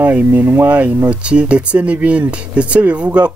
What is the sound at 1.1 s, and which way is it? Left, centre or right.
Speech, centre.